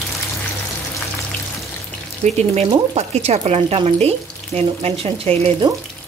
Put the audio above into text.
వీటిని మేము పక్కి చేపలు అంటామండి, నేను మెన్షన్ చేయలేదు.